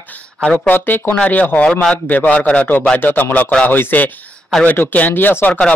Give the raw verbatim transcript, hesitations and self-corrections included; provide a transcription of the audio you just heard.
আৰু প্ৰত্যেক সোণাৰীয়ে হলমাৰ্ক ব্যৱহাৰ কৰাটো বাধ্যতামূলক কৰা হৈছে। আৰু এইটো কেন্দ্ৰীয় চৰকাৰৰ।